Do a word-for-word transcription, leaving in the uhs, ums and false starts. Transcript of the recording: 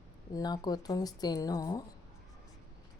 నాకు ఉత్వమిస్తే ఎన్నో.